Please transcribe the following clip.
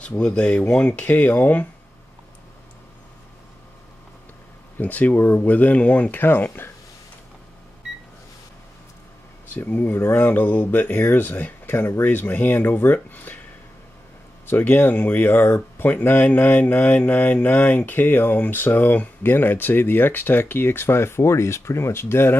With a 1K ohm. You can see we're within one count. See it moving around a little bit here as I kind of raise my hand over it. So again, we are 0.99999 K ohm. So again, I'd say the Extech EX540 is pretty much dead